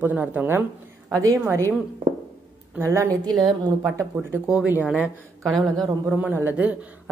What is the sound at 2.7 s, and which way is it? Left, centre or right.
Speech, right.